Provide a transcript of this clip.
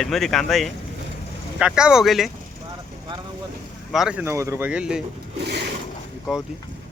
मध्ये कांदा आहे. काका, भाव गेले? 1290 रुपये गेले. ही पावती.